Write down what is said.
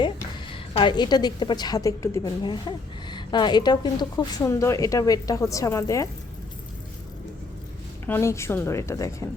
আর এটা দেখতে পাচ্ছি, হাতে একটু দিবেন ভাই, হ্যাঁ। এটাও কিন্তু খুব সুন্দর। এটা ওয়েটটা হচ্ছে আমাদের অনেক সুন্দর, এটা দেখেন।